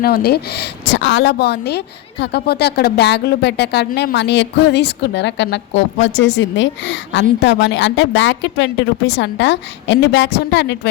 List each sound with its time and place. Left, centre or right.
0.0 s a woman's voice: left